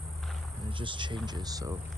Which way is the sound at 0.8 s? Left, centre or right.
Centre.